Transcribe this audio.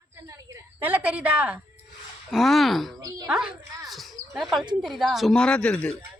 நல்லா தெரியுதா? ஆ. ஆ? நல்லா பளிச்சுன்னு தெரியுதா? சுமாராக தெரியுது.